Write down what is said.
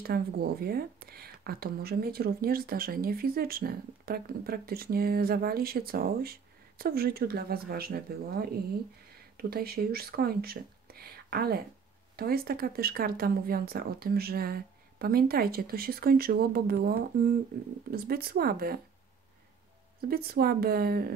Tam w głowie, a to może mieć również zdarzenie fizyczne. Praktycznie zawali się coś, co w życiu dla Was ważne było i tutaj się już skończy. Ale to jest taka też karta mówiąca o tym, że pamiętajcie, to się skończyło, bo było zbyt słabe. Zbyt słabe.